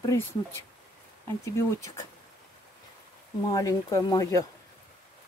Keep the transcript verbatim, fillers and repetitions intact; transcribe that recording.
Прыснуть антибиотик. Маленькая моя.